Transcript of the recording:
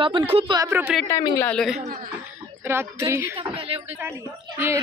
आपण खूप अप्रोप्रिएट टायमिंगला आलोय रात्री. ये.